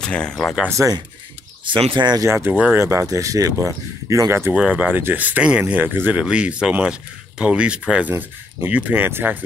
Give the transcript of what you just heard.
Like I say, sometimes you have to worry about that shit, but you don't got to worry about it just staying here because it'll leave so much police presence. When you paying taxes.